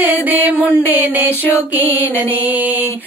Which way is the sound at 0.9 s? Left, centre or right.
Right.